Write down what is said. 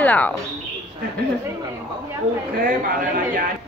Lộ. Ok, bà này là già.